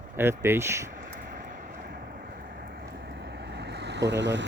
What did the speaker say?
F5. Oralar.